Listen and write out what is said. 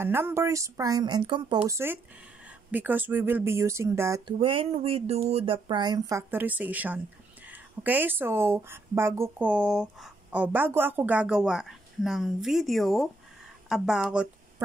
A number is prime and composite because we will be using that when we do the prime factorization. Okay, so bago ako gagawa ng video about